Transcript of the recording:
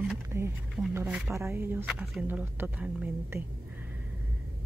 De $1 para ellos, haciéndolos totalmente.